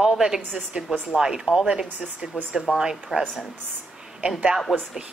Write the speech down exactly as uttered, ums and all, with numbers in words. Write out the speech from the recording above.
All that existed was light. All that existed was divine presence. And that was the